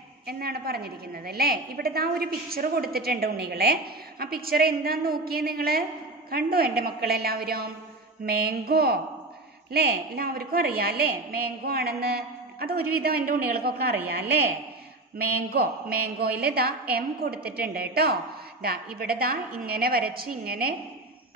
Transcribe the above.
എന്നാണ് പറഞ്ഞിരിക്കുന്നത് അല്ലേ? ഇവിടെ ദാ ഒരു പിക്ചർ കൊടുത്തിട്ടുണ്ട് ഉണ്ണികളെ. ആ പിക്ചർ എന്താന്ന് നോക്കിയേ നിങ്ങൾ കണ്ടോ എന്റെ മക്കളെല്ലാവരും? മാംഗോ അല്ലേ? എല്ലാവർക്കും അറിയാം അല്ലേ മാംഗോ ആണെന്ന്? അത് ഒരുവിധം എന്റെ ഉണ്ണികൾക്കൊക്കെ അറിയാം അല്ലേ? മാംഗോയിൽ ദാ എം കൊടുത്തിട്ടുണ്ട് കേട്ടോ. ദാ ഇവിടെ ദാ ഇങ്ങനെ വരച്ച് ഇങ്ങനെ.